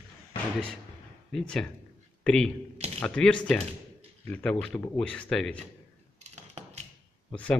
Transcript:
Вот здесь, видите, три отверстия для того, чтобы ось вставить. Вот сам.